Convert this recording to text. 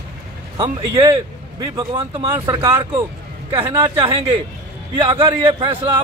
हम ये भी भगवंत मान सरकार को कहना चाहेंगे कि अगर ये फैसला।